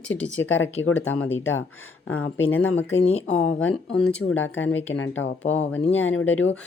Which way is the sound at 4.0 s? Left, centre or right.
Centre.